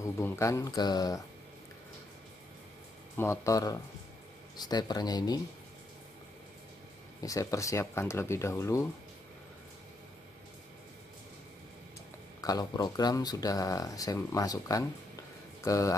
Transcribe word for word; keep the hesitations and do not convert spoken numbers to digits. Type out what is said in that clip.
Hubungkan ke motor steppernya ini. Ini saya persiapkan terlebih dahulu. Kalau program sudah saya masukkan ke